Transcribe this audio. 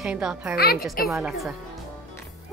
Cén dath Power Rangers gur maith leatsa?